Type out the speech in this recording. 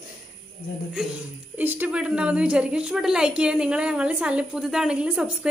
ഇഷ്ടപ്പെട്ടിട്ടുണ്ടാവുമെന്ന് വിചാരിക്കും. ഇഷ്ടപ്പെട്ട ലൈക്ക് ചെയ്യുക. നിങ്ങൾ ഞങ്ങളുടെ ചാനൽ പുതുതാണെങ്കിൽ സബ്സ്ക്രൈബ്.